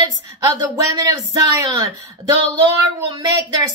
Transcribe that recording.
Of the women of Zion. The Lord will make their